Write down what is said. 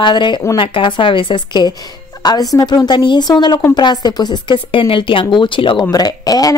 Padre una casa a veces que a veces me preguntan, ¿y eso dónde lo compraste? Pues es que es en el Tianguchi, lo compré en